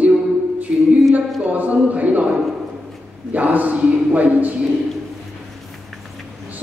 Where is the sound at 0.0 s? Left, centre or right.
Right.